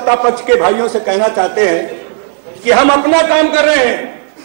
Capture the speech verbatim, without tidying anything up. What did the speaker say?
पक्ष के भाइयों से कहना चाहते हैं कि हम अपना काम कर रहे हैं।